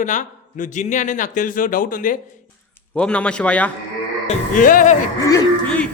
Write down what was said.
నువ్వు జిన్ని అనేది నాకు తెలుసు, డౌట్ ఉంది. ఓం నమ శివాయ.